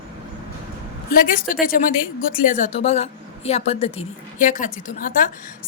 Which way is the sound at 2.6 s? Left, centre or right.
Left.